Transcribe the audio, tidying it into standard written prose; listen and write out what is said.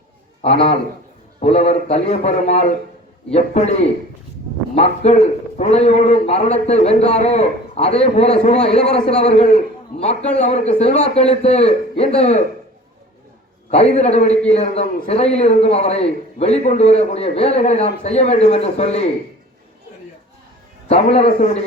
ஆனால் புலவர் கலியபெருமாள் எப்படி மக்கள் துணையோடு மரணத்தை வென்றாரோ அதே போல சுப இளவரசன் அவர்கள் மக்கள் அவருக்கு செல்வாக்களித்து இந்த கைது நடவடிக்கையிலிருந்தும் சிறையிலிருந்தும் அவரை வெளிக்கொண்டு வரக்கூடிய வேலைகளை நாம் செய்ய வேண்டும் என்று சொல்லி தமிழரசனுடைய.